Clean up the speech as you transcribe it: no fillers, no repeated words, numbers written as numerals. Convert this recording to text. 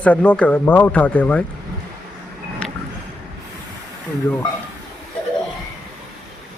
પ્રસાદ ન કહેવાય, માવઠા કહેવાય. જો.